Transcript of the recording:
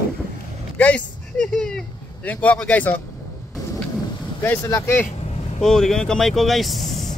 Guys, yung kuha ko guys, oh. Guys, laki. Oh, tignan yung kamay ko guys.